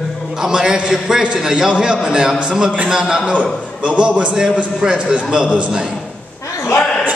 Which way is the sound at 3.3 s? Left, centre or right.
Right.